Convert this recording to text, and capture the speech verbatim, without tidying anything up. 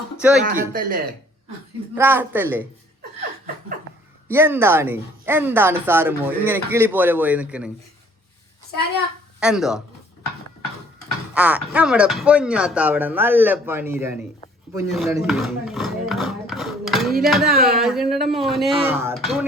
ചോയ്ക്ക്. റാഹത്തല്ലേ? എന്താണ് എന്താണ് സാറുമോ ഇങ്ങനെ കിളി പോലെ പോയി നിക്കണ്? എന്തോ? ആ, നമ്മുടെ പൊഞ്ഞാത്ത അവിടെ നല്ല പണിയിലാണ്. പൊഞ്ഞെന്താണ് ചെയ്യുന്നത്? മോനെ. ആ, തുണി.